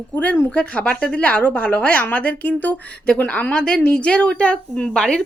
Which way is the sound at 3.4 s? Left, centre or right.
Left.